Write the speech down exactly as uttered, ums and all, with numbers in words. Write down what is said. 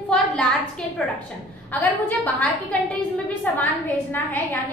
For large scale production. अगर मुझे बाहर की कंट्रीज में भी सामान भेजना है, यानी।